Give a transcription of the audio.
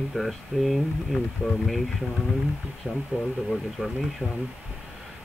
Enter a string, information, example, the word information.